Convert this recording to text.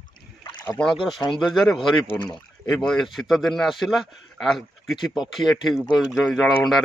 ଆପଣଙ୍କର ସୌନ୍ଦର୍ଯ୍ୟରେ ଭରିପୂର୍ଣ୍ଣ। ଏଇ ଶୀତ ଦିନ ଆସିଲା, କିଛି ପକ୍ଷୀ ଏଠି ଜଳଭଣ୍ଡାର।